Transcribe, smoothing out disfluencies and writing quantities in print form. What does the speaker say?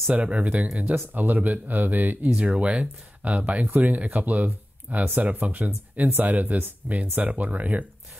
Set up everything in just a little bit of a easier way by including a couple of setup functions inside of this main setup one right here.